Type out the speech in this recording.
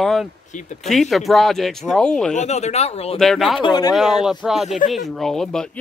Keep the projects rolling. Well, no, they're not rolling. They're not rolling. Well, the project is rolling, but, you